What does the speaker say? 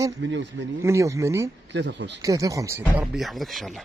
88 88 53. 53. ربي يحفظك ان شاء الله.